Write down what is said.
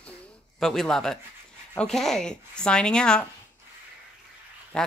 But we love it. Okay, signing out.